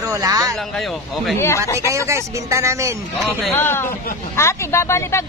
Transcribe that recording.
Lahat. Diyan lang kayo. Okay. Pati kayo guys, binta namin. Okay. Oh. At ibabalibag.